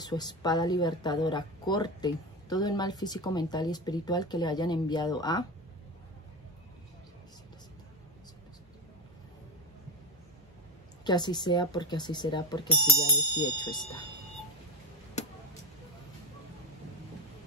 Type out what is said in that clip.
Su espada libertadora corte todo el mal físico, mental y espiritual que le hayan enviado a. Que así sea, porque así será, porque así ya es y hecho está.